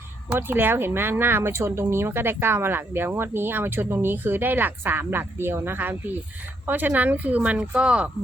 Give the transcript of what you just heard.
งวดที่แล้วเห็นไหมหน้ามาชนตรงนี้มันก็ได้9มาหลักเดียวงวดนี้เอามาชนตรงนี้คือได้หลัก3หลักเดียวนะคะพี่ เพราะฉะนั้นคือมันก็